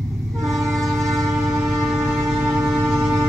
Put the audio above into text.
(no speech)